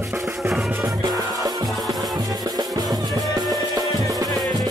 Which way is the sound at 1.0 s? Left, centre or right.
Right.